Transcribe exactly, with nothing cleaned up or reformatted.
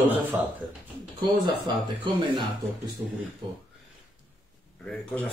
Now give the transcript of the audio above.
Cosa fate? Cosa fate? Come è nato questo gruppo? Eh, cosa